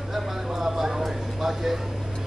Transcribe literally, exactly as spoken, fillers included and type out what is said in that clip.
Ẹ máa wà bá ọ bá jẹ́.